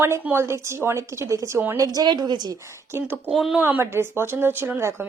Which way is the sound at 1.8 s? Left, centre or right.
Right.